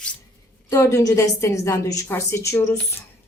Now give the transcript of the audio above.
Dördüncü destenizden de 3 kart seçiyoruz.